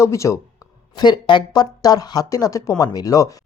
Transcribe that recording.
অভিযোগ ফের একবার তার হাতে নাতে প্রমাণ মিলল।